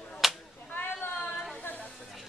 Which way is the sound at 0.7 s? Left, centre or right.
Left.